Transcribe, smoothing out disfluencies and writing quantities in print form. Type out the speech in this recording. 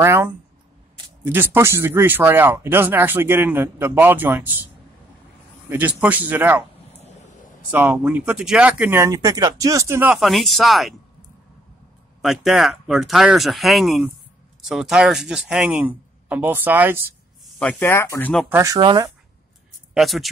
Around, it just pushes the grease right out. It doesn't actually get in the ball joints. It just pushes it out. So when you put the jack in there and you pick it up just enough on each side, like that, where the tires are hanging, so the tires are just hanging on both sides, like that, where there's no pressure on it, that's what you